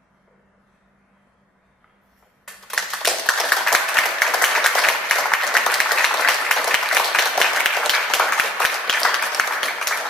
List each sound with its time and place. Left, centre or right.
2.4 s a sound: centre
3.4 s applause: centre
5.1 s applause: centre